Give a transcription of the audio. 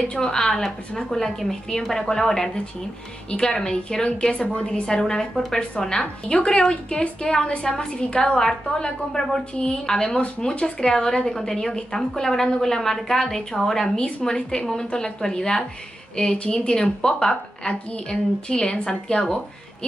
Hecho, a las personas con las que me escriben para colaborar de Shein, y claro, me dijeron que se puede utilizar una vez por persona. Yo creo que es que a donde se ha masificado harto la compra por Shein, habemos muchas creadoras de contenido que estamos colaborando con la marca. De hecho, ahora mismo, en este momento, en la actualidad, Shein tiene un pop-up aquí en Chile, en Santiago. Y